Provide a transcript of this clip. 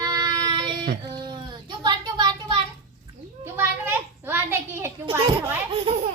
ย เออ จุ๊บหวาน จุ๊บหวาน จุ๊บหวาน จุ๊บหวานได้ไหม หวานได้กี่เห็ดจุ๊บหวานได้ไหม